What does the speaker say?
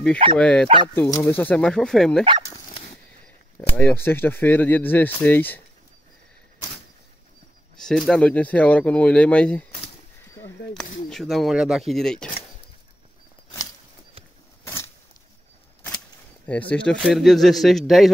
Bicho é tatu, vamos ver se é macho ou fêmea, né? Aí, ó, sexta-feira, dia 16. Cedo da noite, não sei a hora que eu não olhei, mas deixa eu dar uma olhada aqui direito. É sexta-feira, dia 16, 10